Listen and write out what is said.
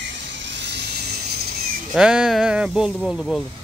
Bo'ldi, bo'ldi, bo'ldi.